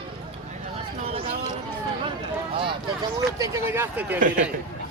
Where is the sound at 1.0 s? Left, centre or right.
Centre.